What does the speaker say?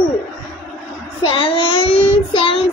7 7.